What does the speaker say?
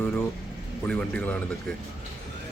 ഓരോ പൊളി വണ്ടികളാണിതൊക്കെ.